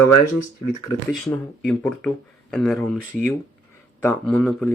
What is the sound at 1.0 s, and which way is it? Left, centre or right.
Speech, centre.